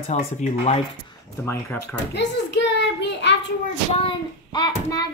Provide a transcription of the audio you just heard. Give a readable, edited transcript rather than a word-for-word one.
Tell us if you like the Minecraft card game. This is good. After we're done at Magic.